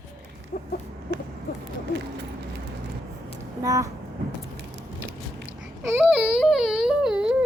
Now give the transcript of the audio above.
Dah.